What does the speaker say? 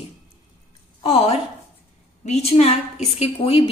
और बीच में आप इसके कोई